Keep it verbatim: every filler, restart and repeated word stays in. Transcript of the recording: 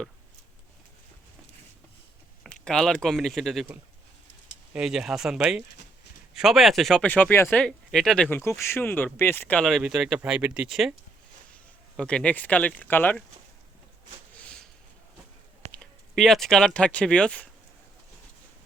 Colour কম্বিনেশনটা দেখুন। এই যে হাসান ভাই, সবাই আছে শপে, শপে আছে। এটা দেখুন, খুব সুন্দর পেস্ট কালারের ভিতরে একটা প্রাইভেট দিচ্ছে। ওকে, next colour colour পেঁয়াজ কালার থাকছে ভিউয়ার্স।